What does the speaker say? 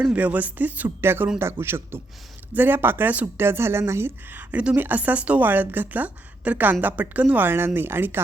व्यवस्थित सुट्ट्या करून टाकू शकतो. जर या पाकळ्या सुट्ट्या झाल्या नाहीत आणि तुम्ही असाच तो वाळत घातला तर कांदा पटकन वाळणार नाही आणि.